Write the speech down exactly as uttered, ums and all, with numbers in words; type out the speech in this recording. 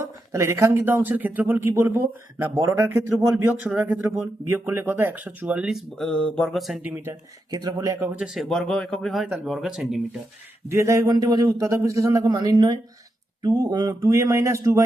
তাহলে রেখাঙ্কিত অংশের ক্ষেত্রফল কি বলবো না বড়টার ক্ষেত্রফল বিয়োগ ছোটটার ক্ষেত্রফল, বিয়োগ করলে কত একশো চুয়াল্লিশ বর্গ সেন্টিমিটার। ক্ষেত্রফল একক হচ্ছে সে- বর্গ এককে হয়, তাহলে বর্গ সেন্টিমিটার। দুই দাগে কোনটি বলছে উৎপাদক বিশ্লেষণ দেখো মান নির্ণয়, two two A minus two by.